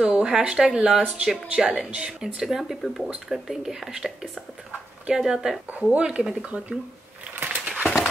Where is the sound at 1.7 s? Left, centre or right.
Right.